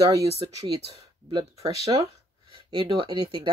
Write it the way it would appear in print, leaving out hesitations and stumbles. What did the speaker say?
Are used to treat blood pressure. You know, anything that